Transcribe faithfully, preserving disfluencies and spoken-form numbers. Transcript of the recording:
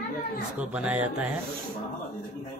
इसको बनाया जाता है।